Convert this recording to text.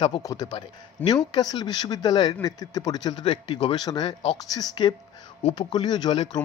হতে পারে। New castle বিশ্ববিদ্যালয়ের নেতৃত্বে পরিচালিত একটি গবেষণায় অক্সিস্কেপ উপকূলীয় জলে।